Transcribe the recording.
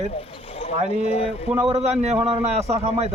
आणि कुणावरच अन्याय होणार नाही असा हा मैदान.